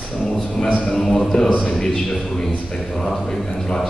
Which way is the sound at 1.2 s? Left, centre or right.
Centre.